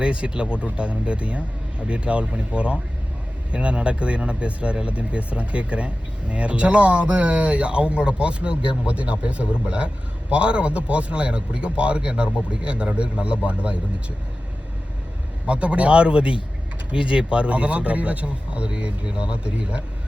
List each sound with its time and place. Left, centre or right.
0.0 s speech: right
15.4 s speech: right